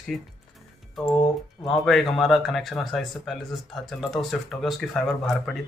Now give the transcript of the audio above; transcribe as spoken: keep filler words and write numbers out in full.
की। तो वहाँ पे एक हमारा कनेक्शन साइज से पहले से था चल रहा था, वो शिफ्ट हो गया, उसकी फाइबर बाहर पड़ी।